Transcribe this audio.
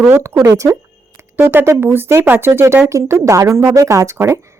Growth করেছে। তো তাতে বুঝতেই পারছো যে এটা কিন্তু দারুণভাবে কাজ করে।